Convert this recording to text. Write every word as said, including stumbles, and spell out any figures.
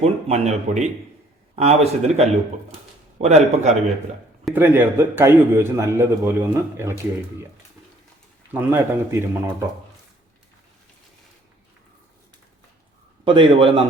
Spoon മഞ്ഞൾപ്പൊടി, ആവശ്യത്തിന് കല്ലുപ്പ്, ഒരല്പം കറിവേപ്പില. ഇത്രയും ചേർത്ത് കൈ ഉപയോഗിച്ച് നല്ലതുപോലെ ഒന്ന് ഇളക്കി യോജിപ്പിക്കുക. നന്നായിട്ടങ്ങ് തിരുമണം കേട്ടോ. അപ്പോൾ ദേ ഇതുപോലെ.